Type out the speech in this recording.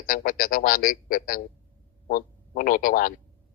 ทางปัญจทวารหรือเกิดทาง มโนทวาร